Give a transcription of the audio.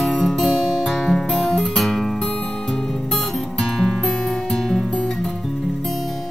(no speech)